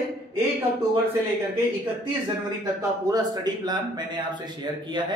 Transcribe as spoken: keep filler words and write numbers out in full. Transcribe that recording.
एक अक्टूबर से लेकर के इकतीस जनवरी तक का पूरा स्टडी प्लान मैंने आपसे शेयर किया है।